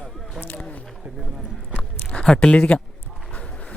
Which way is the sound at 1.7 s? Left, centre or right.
Centre.